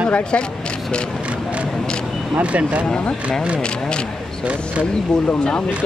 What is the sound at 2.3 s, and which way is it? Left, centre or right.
Speech, right.